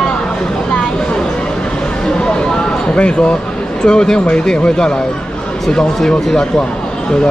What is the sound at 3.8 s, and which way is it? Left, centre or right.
Speech, left.